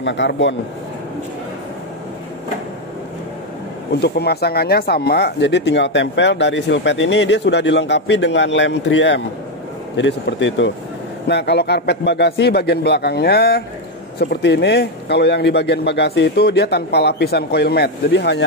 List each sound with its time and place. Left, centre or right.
0.0 s speech: left
3.9 s speech: left